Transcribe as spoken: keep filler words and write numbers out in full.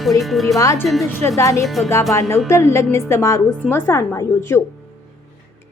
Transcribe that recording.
થોડી કુરિવાજ અંધશ્રદ્ધાને ફગાવવા નવતર લગ્ન સમારોહ સ્મશાનમાં યોજ્યો.